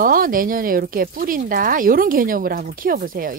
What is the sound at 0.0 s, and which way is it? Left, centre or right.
Speech, right.